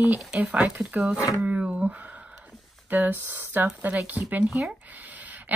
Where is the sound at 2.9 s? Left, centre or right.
Right.